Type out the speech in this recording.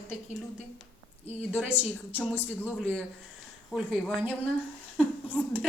Такі люди. І, до речі, їх чомусь відловлює Ольга Іванівна.